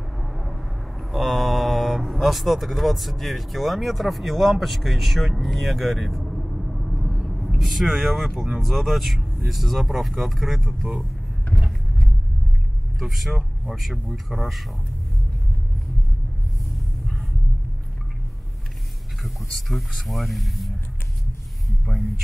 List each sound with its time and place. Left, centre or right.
0.2 s mantra: centre
8.5 s speech: centre
13.2 s speech: centre
14.3 s speech: right
19.7 s speech: centre